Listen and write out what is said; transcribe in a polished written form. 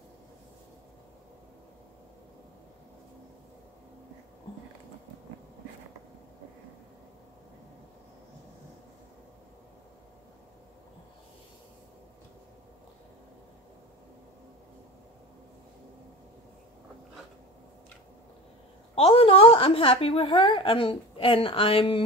All in all, I'm happy with her, and I'm